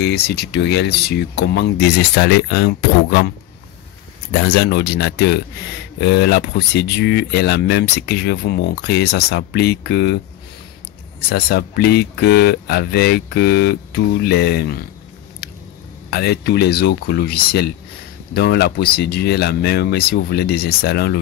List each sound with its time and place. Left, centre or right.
0.0 s speech: left
11.2 s speech: left
16.1 s speech: left